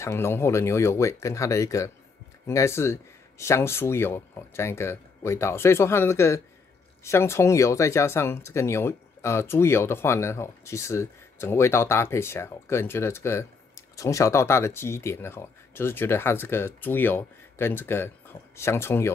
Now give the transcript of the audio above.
常浓厚的牛油味，跟它的一个应该是香酥油哦这样一个味道。所以说它的那个香葱油再加上这个猪油的话呢，其实整个味道搭配起来，个人觉得这个从小到大的记忆点呢，就是觉得它的这个猪油跟这个香葱油。